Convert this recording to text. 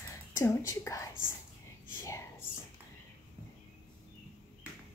Don't you guys? Yes.